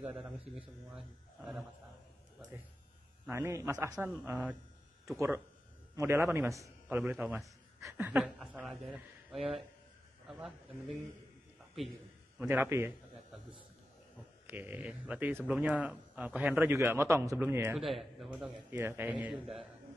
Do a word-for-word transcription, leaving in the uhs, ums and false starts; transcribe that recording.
Juga datang ke sini semua, nggak ada masalah. Oke. Nah, ini Mas Ahsan uh, cukur model apa nih, Mas? Kalau boleh tahu, Mas. Ya, asal aja ya. Oh ya, apa? Yang penting rapi gitu. Penting rapi ya. Terlihat bagus. Oke, berarti sebelumnya uh, Ko Hendra juga motong sebelumnya ya? Udah ya, udah motong ya? Iya, kayaknya. Sih udah.